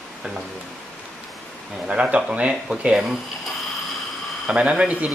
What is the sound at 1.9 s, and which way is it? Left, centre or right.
Speech, centre.